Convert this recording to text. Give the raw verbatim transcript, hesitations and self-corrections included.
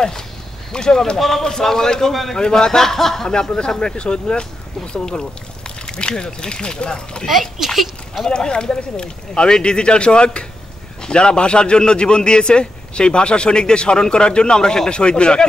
আসসালামু আলাইকুম, আমি মাহাতাব, আমি আপনাদের সামনে একটি শহীদ মিনার উপস্থাপন করব। আমি ডিজিটাল সোহাগ, যারা ভাষার জন্য জীবন দিয়েছে সেই ভাষা সৈনিকদের স্মরণ করার জন্য আমরা একটা শহীদ মিনার।